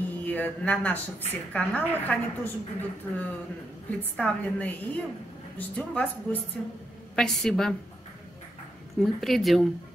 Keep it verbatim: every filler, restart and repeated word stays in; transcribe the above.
И на наших всех каналах они тоже будут представлены. И ждем вас в гости. Спасибо. Мы придем.